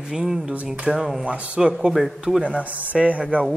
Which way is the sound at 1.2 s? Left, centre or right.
Right.